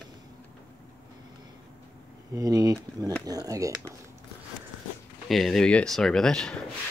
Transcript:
Any minute now. Okay. Yeah, there we go. Sorry about that.